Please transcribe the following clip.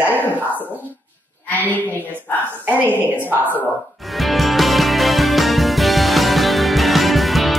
That even possible? Anything is possible. Anything is possible.